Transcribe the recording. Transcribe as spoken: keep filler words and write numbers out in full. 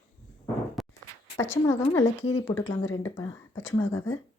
பச்சை மிளகாவும் நல்லா கீறி போட்டுக்கலாங்க, ரெண்டு ப பச்சை மிளகாவை.